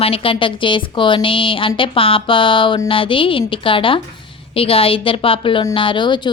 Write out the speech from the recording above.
మణికంఠకు చేసుకొని, అంటే పాప ఉన్నది ఇంటికాడ, ఇక ఇద్దరు పాపలు ఉన్నారు.